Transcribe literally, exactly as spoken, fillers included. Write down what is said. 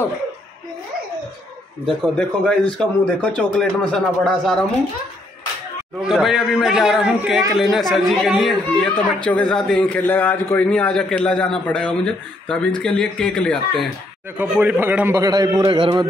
देखो देखो गाइस इसका मुंह देखो, चॉकलेट में सना पड़ा सारा मुंह। तो भाई अभी मैं जा रहा हूँ केक लेने सर जी के लिए। ये तो बच्चों के साथ यहीं खेलेगा, आज कोई नहीं, आज अकेला जाना पड़ेगा मुझे। तो अभी इसके लिए केक ले आते हैं। देखो पूरी पकड़म पकड़ाई पूरे घर में।